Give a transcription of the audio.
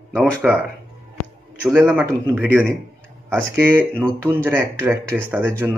নমস্কার, চলে এলাম একটা নতুন ভিডিও নিয়ে। আজকে নতুন যারা অ্যাক্টর অ্যাক্ট্রেস তাদের জন্য।